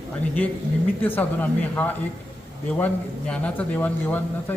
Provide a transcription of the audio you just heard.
आणि हे एक निमित्त साधून आम्ही हा एक ज्ञानाचा देवाणघेवाणाचा.